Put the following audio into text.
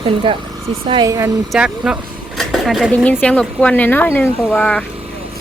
เพิ่นก็สิใช้อันจักเนาะ อาจจะได้ยินเสียงรบกวนแหน่น้อยหนึงเพราะว่า